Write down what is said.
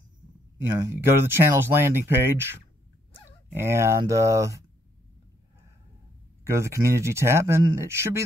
You know, you go to the channel's landing page and go to the community tab, and it should be